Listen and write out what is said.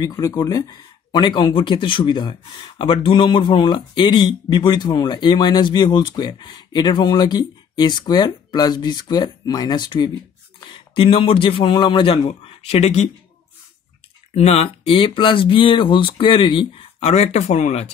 করে করলে অনেক অঙ্কর ক্ষেত্রে সুবিধা হয়। আবার 2 নম্বর ফর্মুলা, এরই বিপরীত formula, a minus b whole square। এটার ফর্মুলা কি? A square plus b square minus two a b। 3 নম্বর যে ফর্মুলা আমরা জানবো সেটা কি না, এ প্লাস বি এর হোল স্কোয়ারেরই আরও একটা ফর্মুলা আছে।